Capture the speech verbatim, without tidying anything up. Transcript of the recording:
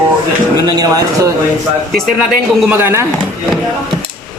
Yun lang ginawa natin. So, tester natin kung gumagana.